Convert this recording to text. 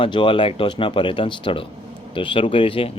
જોવાલાયક ટોચના પર્યટન સ્થળો. તો શરૂ કરીએ છીએ.